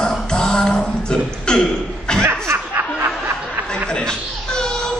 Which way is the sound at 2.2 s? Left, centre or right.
Right.